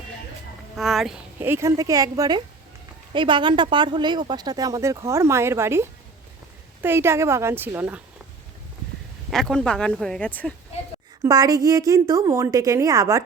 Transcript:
আর এইখান থেকে একবারে এই বাগানটা পার হলেই ওপাশটাতে আমাদের ঘর, মায়ের বাড়ি। তো এইটা আগে বাগান ছিল না, এখন বাগান হয়ে গেছে। বাড়ি গিয়ে কিন্তু মনটেকে নিয়ে আবার।